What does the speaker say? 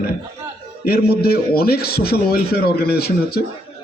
এর মধ্যে অনেক social welfare organisation আছে।